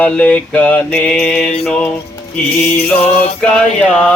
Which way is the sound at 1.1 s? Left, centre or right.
Centre.